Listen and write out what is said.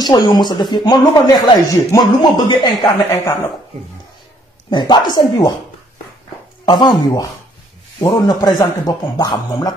Yow mos a def yëpp, man lu ma neex laay jouer, man lu ma bëggee incarné, incarné ko. Mais Pathé Sène bi wax, avant muy wax, waroon na présenter boppam ba xam moom la.